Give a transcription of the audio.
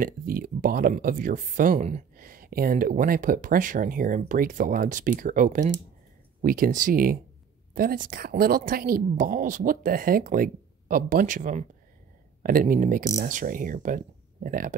The bottom of your phone. And when I put pressure on here and break the loudspeaker open, we can see that it's got little tiny balls. What the heck? Like a bunch of them. I didn't mean to make a mess right here, but it happened.